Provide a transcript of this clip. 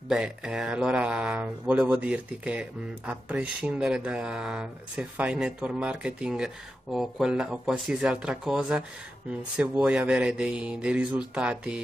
Beh, allora volevo dirti che a prescindere da se fai network marketing o qualsiasi altra cosa, se vuoi avere dei risultati